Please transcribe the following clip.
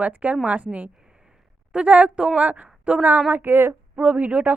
আজকে আর মাছ নেই। তো যাই হোক, তোমরা আমাকে পুরো ভিডিওটা।